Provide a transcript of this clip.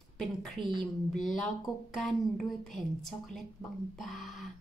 เป็นครีมแล้วก็กั้นด้วยแผ่นช็อกโกแลตบางๆ